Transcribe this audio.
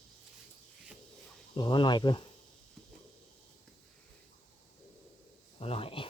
หัวหน่อยเพิ่น หัวหน่อย